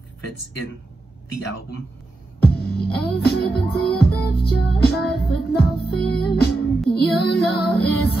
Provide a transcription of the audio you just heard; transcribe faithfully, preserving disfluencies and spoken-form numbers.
Fits in the album. You ain't sleeping till you lived your life with no fear. You know it's